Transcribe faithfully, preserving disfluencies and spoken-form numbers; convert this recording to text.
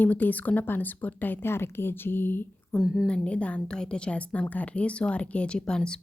మేము తీసుకున్న పనసపొట్టు అయితే అర కేజీ ఉంటుందండి. దాంతో అయితే చేస్తున్నాం కర్రీ. సో అర కేజీ పనస.